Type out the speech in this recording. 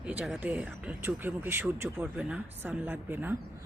এই জায়গাতে আপনার চোখে মুখে সূর্য পড়বে না, সান লাগবে না।